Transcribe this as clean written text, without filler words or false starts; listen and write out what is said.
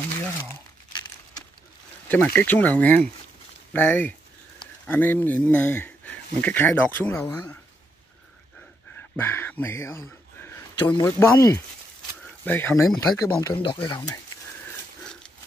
Chứ mà kích xuống đầu nha. Đây, anh em nhìn nè, mình kích hai đọt xuống rồi á. Bà mẹ ơi, trời mỗi bông. Đây, hồi nãy mình thấy cái bông trên đọt cái đầu này.